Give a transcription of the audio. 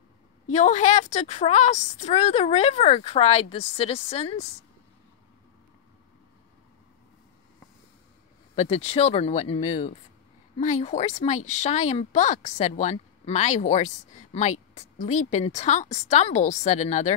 You'll have to cross through the river, cried the citizens. But the children wouldn't move. My horse might shy and buck, said one. My horse might leap and stumble, said another.